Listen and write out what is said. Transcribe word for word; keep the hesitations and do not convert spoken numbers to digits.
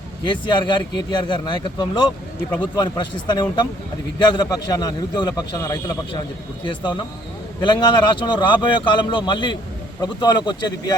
కేసీఆర్ గారి, కేటీఆర్ గారి నాయకత్వంలో ఈ ప్రభుత్వాన్ని ప్రశ్నిస్తూనే ఉంటాం. అది విద్యార్థుల పక్షాన, నిరుద్యోగుల పక్షాన, రైతుల పక్షాన అని చెప్పి గుర్తు చేస్తా ఉన్నాం. తెలంగాణ రాష్ట్రంలో రాబోయే కాలంలో మళ్ళీ ప్రభుత్వాలకు వచ్చేది బీఆర్.